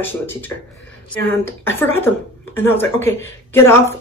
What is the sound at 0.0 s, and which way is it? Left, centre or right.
Speech, centre.